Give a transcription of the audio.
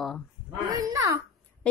Yun na.